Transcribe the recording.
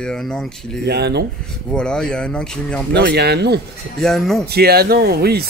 Un an qu'il est. Il y a un an. Voilà, il y a un an qu'il est mis en place. Non, il y a un nom. Il y a un nom. Qui est un an, oui.